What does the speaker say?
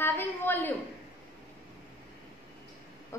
Having volume.